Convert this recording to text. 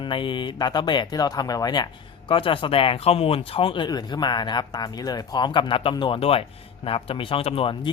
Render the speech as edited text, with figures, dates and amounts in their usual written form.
ใน Database ที่เราทำกันไว้เนี่ย ก็จะแสดงข้อมูลช่องอื่นๆขึ้นมานะครับ ตามนี้เลยพร้อมกับนับจำนวนด้วยนะครับ จะมีช่องจำนวนยิ่ง